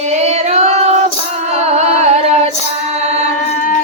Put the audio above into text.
ફેરો ફરતા.